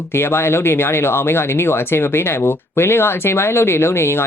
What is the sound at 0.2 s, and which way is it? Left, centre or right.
Speech, left.